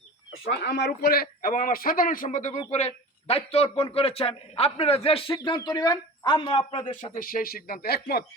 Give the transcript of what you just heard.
আমার উপরে এবং আমার সাধারণ সম্পাদকের উপরে দায়িত্ব অর্পণ করেছেন। আপনারা যে সিদ্ধান্ত নেবেন আমরা আপনাদের সাথে সেই সিদ্ধান্ত একমত।